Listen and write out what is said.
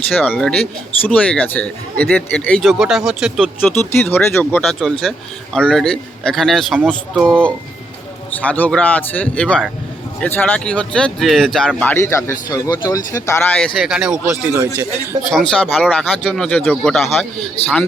Already শুরু হয়ে গেছে। এদের এই যজ্ঞটা হচ্ছে চতুর্থী ধরে যজ্ঞটা চলছে অলরেডি। এখানে সমস্ত সাধকরা আছে। এবার এছাড়া কি হচ্ছে যে যার বাড়ি যাদের যজ্ঞ চলছে তারা এসে এখানে উপস্থিত হয়েছে। সংসার ভালো রাখার জন্য যে যজ্ঞটা হয়, শান্তি।